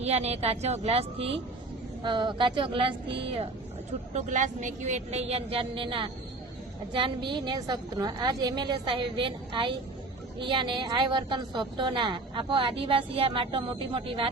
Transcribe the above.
ઈયાને કાચો ગ્લાસથી છૂટું ગ્લાસ મેક્યું એટલે ઈયાન જાન લેના જાન બી ને શકતો. આજ એમએલએ સાહેબ વેન આઈ ઈયાને આય વર્તન સોંપતો ના આપો આદિવાસી માટે મોટી મોટી વાત.